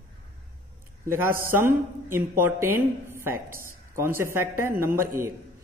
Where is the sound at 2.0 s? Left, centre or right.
Centre.